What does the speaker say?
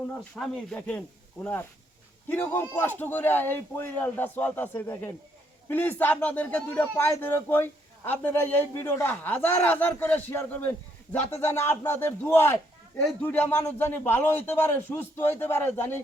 ওনার স্বামী দেখেন ওনার কিরকম কষ্ট করে এই পরিবারটা চলতেছে দেখেন। প্লিজ আপনাদেরকে দুইটা পায়ে ধরে কই, আপনারা এই ভিডিওটা হাজার হাজার করে শেয়ার করবেন, যাতে জানে আপনাদের দুয়ায় এই দুইটা মানুষ জানি ভালো হইতে পারে, সুস্থ হইতে পারে, জানি।